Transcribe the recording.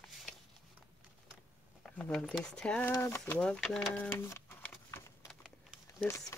I love these tabs, love them. This